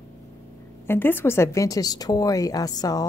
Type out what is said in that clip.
And this was a vintage toy I saw.